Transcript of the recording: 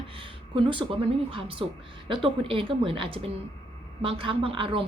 คุณรู้สึกว่ามันไม่มีความสุข แล้วตัวคุณเองก็เหมือนอาจจะเป็น บางครั้งบางอารมณ์